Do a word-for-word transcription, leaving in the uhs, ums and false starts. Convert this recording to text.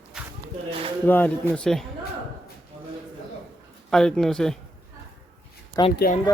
જો આ રીતનું છે, આ રીતનું છે, કારણ કે અંદર.